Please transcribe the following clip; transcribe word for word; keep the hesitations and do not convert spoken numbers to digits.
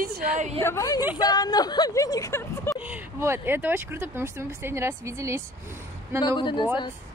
Давай заново, я не готова. Вот, это очень круто, потому что мы последний раз виделись на Новый Два года год. Назад.